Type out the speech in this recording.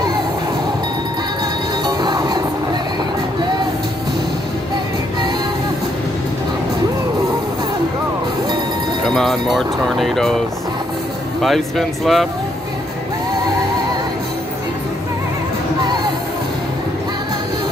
Come on, more tornadoes. 5 spins left.